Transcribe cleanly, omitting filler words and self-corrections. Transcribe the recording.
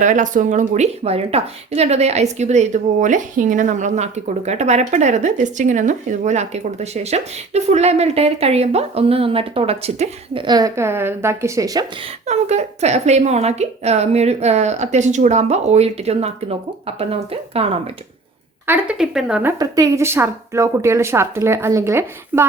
വല്ല അസുഖങ്ങളും കൂടി വരും കേട്ടോ. ഇത് കണ്ടത് ഐസ് ക്യൂബ് ഇതുപോലെ ഇങ്ങനെ നമ്മളൊന്ന് ആക്കി കൊടുക്കുക കേട്ടോ. വരപ്പെടരുത്, ജസ്റ്റ് ഇങ്ങനെ ഒന്ന് ഇതുപോലെ ആക്കി കൊടുത്ത ശേഷം ഇത് ഫുള്ളായി മെൽട്ടായി കഴിയുമ്പോൾ ഒന്ന് നന്നായിട്ട് തുടച്ചിട്ട് ഇതാക്കിയ ശേഷം നമുക്ക് ഫ്ലെയിം ഓണാക്കി അത്യാവശ്യം ചൂടാകുമ്പോൾ ഓയിൽ ഇട്ടിട്ട് ഒന്ന് ആക്കി നോക്കും. അപ്പം നമുക്ക് കാണാൻ പറ്റും. അടുത്ത ടിപ്പ് എന്ന് പറഞ്ഞാൽ പ്രത്യേകിച്ച് ഷർട്ടിലോ കുട്ടികളുടെ ഷർട്ടിൽ അല്ലെങ്കിൽ